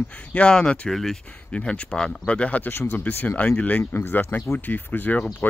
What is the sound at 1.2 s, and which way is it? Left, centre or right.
Speech, centre.